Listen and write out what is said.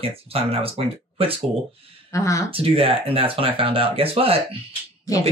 At the time, and I was going to quit school to do that. And that's when I found out, guess what? Can't